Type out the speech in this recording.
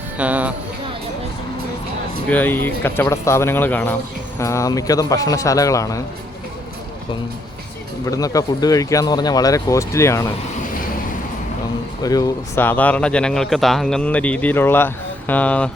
ഈ കച്ചവട സ്ഥാപനങ്ങൾ കാണാം. മിക്കതും ഭക്ഷണശാലകളാണ്. അപ്പം ഇവിടുന്നൊക്കെ ഫുഡ് കഴിക്കുക എന്ന് പറഞ്ഞാൽ വളരെ കോസ്റ്റ്ലിയാണ്. അപ്പം ഒരു സാധാരണ ജനങ്ങൾക്ക് താങ്ങുന്ന രീതിയിലുള്ള.